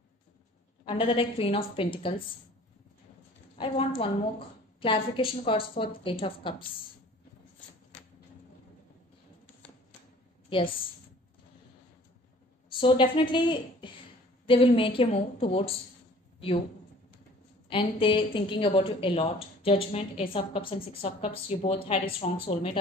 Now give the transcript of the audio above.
Under the deck, Queen of Pentacles. I want one more clarification cards for Eight of Cups. Yes. So definitely they will make a move towards you and they thinking about you a lot. Judgment, Ace of Cups and Six of Cups. You both had a strong soulmate.